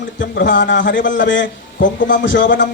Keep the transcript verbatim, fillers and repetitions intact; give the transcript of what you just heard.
నిత్యం గృహాణ హరివల్లభే కుంకుమం శోభనం.